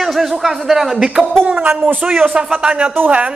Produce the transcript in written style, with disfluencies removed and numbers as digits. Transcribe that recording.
Yang saya suka, saudara, dikepung dengan musuh, Yosafat tanya Tuhan.